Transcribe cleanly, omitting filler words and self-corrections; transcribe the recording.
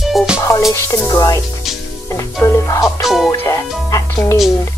all polished and bright, and full of hot water at noon.